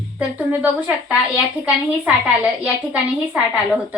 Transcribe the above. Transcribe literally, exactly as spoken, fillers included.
तर तुम्ही बघू शकता, या ठिकाणीही साठ आलं, या ठिकाणीही साठ आलं होतं.